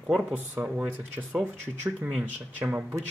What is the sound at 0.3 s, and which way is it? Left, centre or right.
Speech, centre.